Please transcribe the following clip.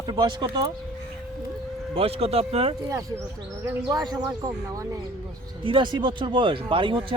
আপনার বয়স কত? বয়স কত আপনার? 83 বছর বয়স। আমার কম না, অনেক বছর। 83 বছর বয়স। বাড়ি হচ্ছে।